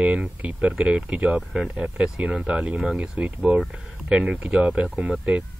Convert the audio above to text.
Lane keeper grade की job friend, FSc उन्होंने तालीम मांगी। Switch board tender की जॉब है हुकूमत।